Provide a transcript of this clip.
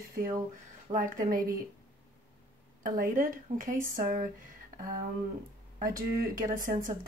Feel like they may be elated, okay? So I do get a sense of